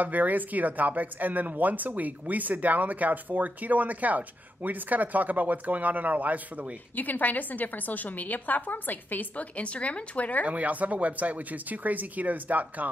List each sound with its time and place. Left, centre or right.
0.0 s speech: right
7.0 s a woman's voice: left
9.6 s speech: left
10.4 s speech: right